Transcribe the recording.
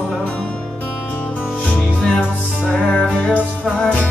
She's now satisfied.